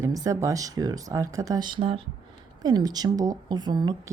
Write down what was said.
Başlıyoruz arkadaşlar. Benim için bu uzunluk.